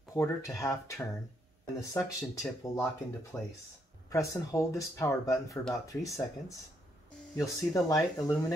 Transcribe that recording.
Quarter to half turn, and the suction tip will lock into place. Press and hold this power button for about 3 seconds. You'll see the light illuminate.